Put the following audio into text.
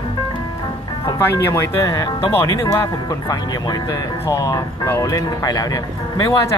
ผมฟัง in-ear monitor ฮะ ต้องบอกนิดนึงว่าผมเป็นคนฟัง in-ear monitor พอเราเล่นไปแล้วเนี่ย ไม่ว่าจะ